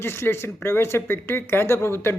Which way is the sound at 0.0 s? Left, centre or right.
Left.